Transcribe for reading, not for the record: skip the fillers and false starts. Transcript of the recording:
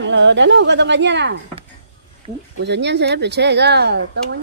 Là đấy lúc có tao cái nhà nè. Của cho nhân sẽ bị chế cái tao.